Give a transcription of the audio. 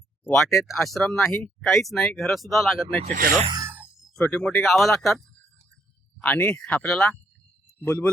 वाटेत आश्रम नाही, काहीच नाही, घरं सुद्धा लागत नाही शक्यतो, छोटी मोठी गावं लागतात. आणि आपल्याला बुलबुल.